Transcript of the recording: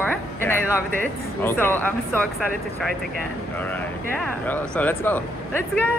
And I loved it. So I'm so excited to try it again. All right. Yeah. So let's go. Let's go.